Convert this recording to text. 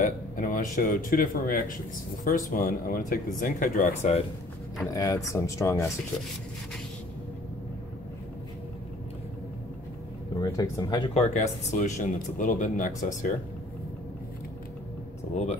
And I want to show two different reactions. The first one, I want to take the zinc hydroxide and add some strong acid to it. So we're going to take some hydrochloric acid solution that's a little bit in excess here. It's a little bit